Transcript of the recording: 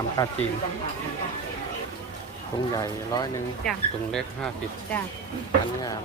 ข้าวจีน ถุงใหญ่100 จ้ะ ถุงเล็ก50 จ้ะ อันเนี้ย